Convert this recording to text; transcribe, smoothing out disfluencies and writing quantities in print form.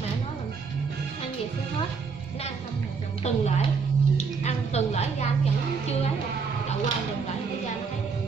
Mẹ nói là ăn vậy sẽ hết. Nó ăn xong rồi tuần lễ, ăn tuần lễ da nó vẫn chưa ấy, đậu qua tuần lễ cái da nó thấy.